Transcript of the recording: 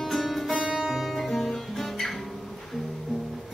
(no speech)